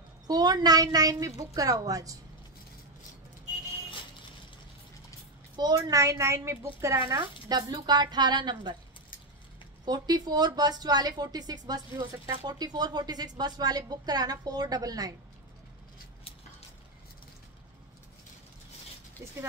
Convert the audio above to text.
499 में बुक कराओ आज, 499 में बुक कराना। डब्लू का 18 नंबर, 44 बस्ट वाले, 46 बस्ट भी हो सकता है, 44 46 बस्ट वाले बुक कराना 499। इसके साथ।